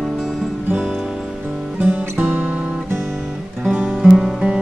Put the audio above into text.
(no speech)